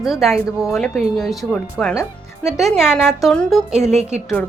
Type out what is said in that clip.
ഇതാ ഇതുപോലെ പിഴിഞ്ഞൊഴിച്ച് കൊടുക്കുവാണ്. എന്നിട്ട് ഞാൻ ആ തൊണ്ടും ഇതിലേക്ക് ഇട്ട് കൊടുക്കും.